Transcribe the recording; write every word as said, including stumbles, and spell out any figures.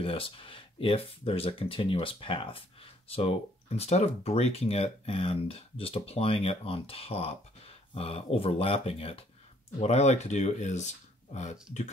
This if there's a continuous path. So instead of breaking it and just applying it on top, uh, overlapping it, what I like to do is uh, do